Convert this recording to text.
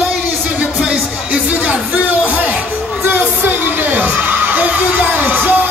Ladies in the place, if you got real hair, real fingernails, if you got a job.